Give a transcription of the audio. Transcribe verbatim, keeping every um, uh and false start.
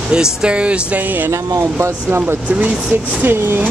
It's Thursday and I'm on bus number three sixteen.